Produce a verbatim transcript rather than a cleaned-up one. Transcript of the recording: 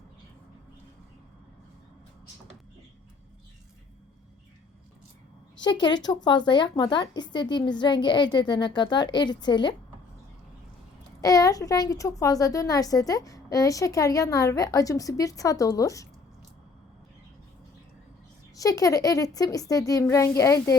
Şekeri çok fazla yakmadan istediğimiz rengi elde edene kadar eritelim. Eğer rengi çok fazla dönerse de şeker yanar ve acımsı bir tad olur. Şekeri erittim. İstediğim rengi elde